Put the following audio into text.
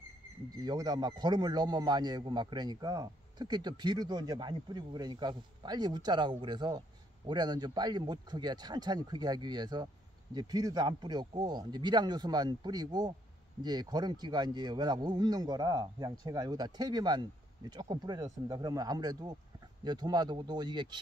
이제 여기다 막 거름을 너무 많이 하고 막 그러니까, 특히 또 비료도 이제 많이 뿌리고 그러니까 빨리 웃자라고 그래서 올해는 좀 빨리 못 크게 천천히 크게 하기 위해서 이제 비료도 안 뿌렸고 이제 미량요소만 뿌리고, 이제 거름기가 이제 워낙 없는 거라 그냥 제가 여기다 퇴비만 조금 뿌려줬습니다. 그러면 아무래도 이제 도마도도 이게.